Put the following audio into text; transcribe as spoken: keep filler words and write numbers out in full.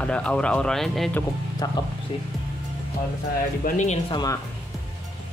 Ada aura-auranya, ini cukup cakep sih. Kalau misalnya dibandingin sama.